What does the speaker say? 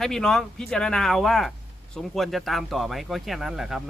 ให้พี่น้องพิจารณาเอาว่าสมควรจะตามต่อไหมก็แค่นั้นแหละครับ